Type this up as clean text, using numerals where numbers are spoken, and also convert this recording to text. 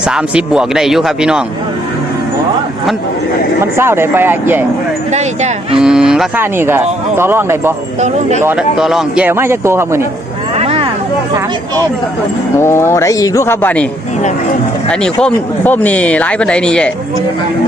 30 บวกได้อยู่ครับพี่น้อง มันเศร้าได้ไปอะใหญ่ ได้จ้ะ ราคานี่ก็ต่อรองได้บ่ ต่อรองได้ ต่อรองแย่มาจากตัวครับมื้อนี้ มาสามโคมกับตัว โอ้ได้อีกดูครับบ้านี้ นี่แหละ อันนี้โคมนี่หลายปานใดนี่แย่